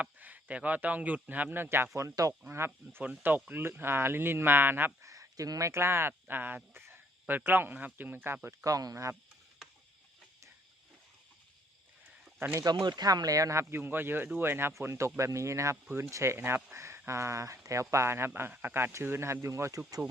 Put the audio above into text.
แต่ก็ต้องหยุดนะครับ เนื่องจากฝนตกนะครับ ฝนตก ลินมานะครับ จึงไม่กล้า เปิดกล้องนะครับ จึงไม่กล้าเปิดกล้องนะครับ ตอนนี้ก็มืดค่ำแล้วนะครับ ยุงก็เยอะด้วยนะครับ ฝนตกแบบนี้นะครับ พื้นแฉะนะครับ แถวป่านะครับอากาศชื้นนะครับ ยุงก็ชุกชุม